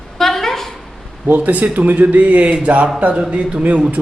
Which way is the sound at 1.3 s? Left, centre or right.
Right.